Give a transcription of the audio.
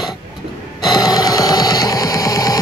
(no speech)